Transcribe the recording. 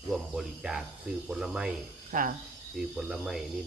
ร่วมบริจาคซื้อผลไม้ ค่ะ ซื้อผลไม้นิด